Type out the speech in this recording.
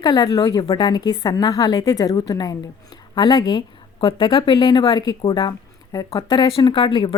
కలర్లో ఇవ్వడానికి సన్నాహాలు అయితే జరుగుతున్నాయండి. అలాగే కొత్తగా పెళ్ళైన వారికి కూడా కొత్త రేషన్ కార్డులు ఇవ్వడం.